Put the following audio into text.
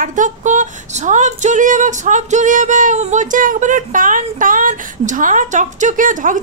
বার্ধক্য সব চলে যাবে, সব চলে যাবে। বলছে একবারে টান টান ঝাঁ চকচকে ঝক।